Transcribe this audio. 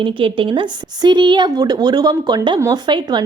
கேட்டிங்கன்னா சிறிய உருவம் கொண்ட மொஃபைட்.